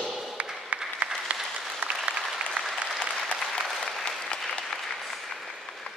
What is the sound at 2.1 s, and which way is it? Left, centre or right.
Applause, right.